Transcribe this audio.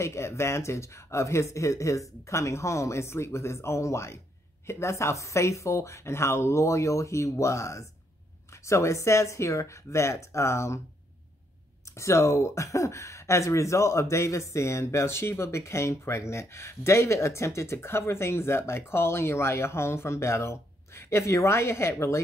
Take advantage of his coming home and sleep with his own wife. That's how faithful and how loyal he was. So it says here that, as a result of David's sin, Bathsheba became pregnant. David attempted to cover things up by calling Uriah home from battle. If Uriah had